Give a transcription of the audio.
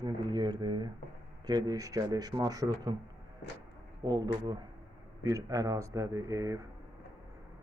Bir yerdir. Gediş, gəliş, marşrutun olduğu bir ərazidədir ev.